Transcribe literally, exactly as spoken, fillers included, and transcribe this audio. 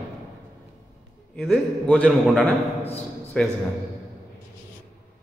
இது பூஜை ரூமுக்கு உண்டான ஸ்பேஸுங்க.